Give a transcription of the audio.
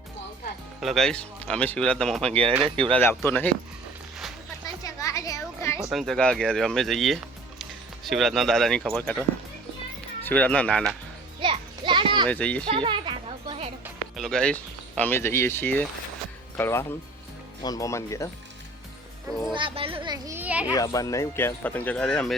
Hello guys, અમે શિવરાજના મામા ગયા એટલે શિવરાજ આવતો નહીં. પતંગ ચગાવવા ગયા છે. અમે જઈએ શિવરાજના દાદાની ખબર કાઢવા, શિવરાજના નાના. અમે જઈએ છીએ. હેલો ગાઈસ, અમે જઈએ છીએ કડવા મન મમાન ગયા તો એ આબાન નહીં કે પતંગ ચગાવે અમે.